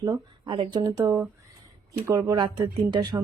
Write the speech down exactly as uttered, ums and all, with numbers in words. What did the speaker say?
আর একজনে তো কি করবো, রাত্রে তিনটার সময়।